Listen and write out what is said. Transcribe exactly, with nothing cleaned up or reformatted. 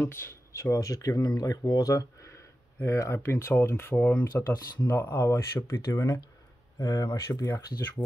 So I was just giving them like water. Uh, I've been told in forums that that's not how I should be doing it. Um, I should be actually just